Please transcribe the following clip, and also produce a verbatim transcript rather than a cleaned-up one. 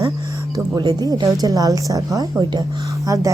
তো বলে দিই, এটা হচ্ছে লাল শাক হয় ওইটা। আর।